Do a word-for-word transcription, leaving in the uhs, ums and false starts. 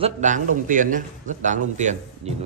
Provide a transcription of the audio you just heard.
Rất đáng đồng tiền nhé, rất đáng đồng tiền. Nhìn.